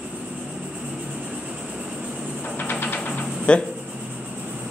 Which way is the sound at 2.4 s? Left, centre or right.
Left.